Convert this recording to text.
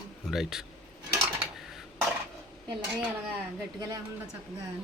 Right. పిల్లకి అలాగా గట్టిగా లేకుండా చక్కగా.